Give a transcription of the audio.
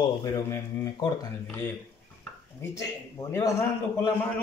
Pero me cortan el video. ¿Viste? Vos le vas dando con la mano.